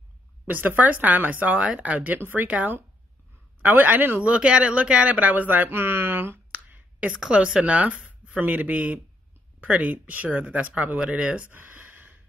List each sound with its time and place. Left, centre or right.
0.5 s speech: right
4.2 s speech: centre; by 6.4 s right
6.5 s speech: right